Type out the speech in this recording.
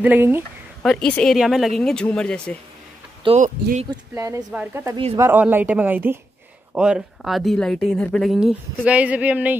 लगेंगी और इस एरिया में लगेंगे झूमर जैसे। तो यही कुछ प्लान है इस बार का, तभी इस बार और लाइटें मंगाई थी और आधी लाइटें इधर पे लगेंगी। तो गाइस अभी हमने।